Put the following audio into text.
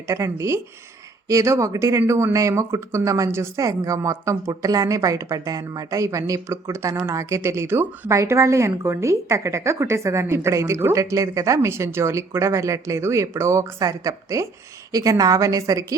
Better అండి. ఏదో 1, 2 ఉన్నాయేమో కుట్టుకుందామని చూస్తే ఇంకా మొత్తం పుట్టలానే బయటపడ్డాయి అనమాట. ఇవన్నీ ఎప్పుడు కుడతానో నాకే తెలీదు. బయట వాళ్ళే అనుకోండి టకటక కుట్టేసేదాన్ని. ఇప్పుడైతే కుట్టట్లేదు కదా, మిషన్ జోలికి కూడా వెళ్ళట్లేదు, ఎప్పుడో ఒకసారి తప్పితే. ఇక నావనేసరికి.